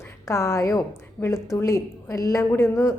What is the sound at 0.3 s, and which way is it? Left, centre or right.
A woman's voice, left.